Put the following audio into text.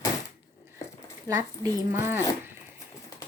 รัดดีมาก